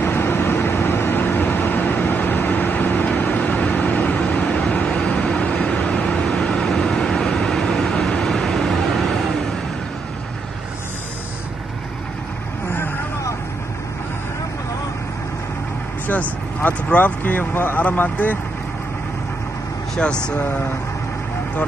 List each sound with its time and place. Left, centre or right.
0.0 s vehicle: left; by 9.2 s centre
16.1 s speech: left
20.0 s speech: centre